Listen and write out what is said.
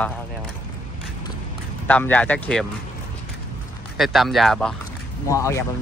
เซาแล้ว ตำยาจักเข็ม ไปตำยาบ่ หมอเอายาบำ